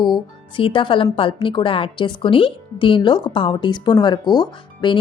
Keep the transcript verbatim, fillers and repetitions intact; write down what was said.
సీతాఫలం పల్ప్ని కూడా యాడ్ చేసుకుని దీనిలో ఒక పావు టీ స్పూన్ వరకు వెని.